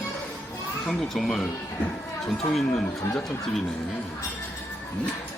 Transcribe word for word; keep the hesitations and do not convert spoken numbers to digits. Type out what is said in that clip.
한국 정말 전통 있는 감자탕 집이네. 응?